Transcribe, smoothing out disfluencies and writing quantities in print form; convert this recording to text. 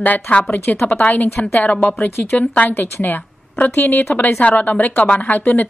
ដែលថាប្រជាធិបតេយ្យនិងឆន្ទៈរបស់ប្រជាជនតែងតែឈ្នះ។ ប្រធានាធិបតីសហរដ្ឋអាមេរិកក៏បានហៅតួនា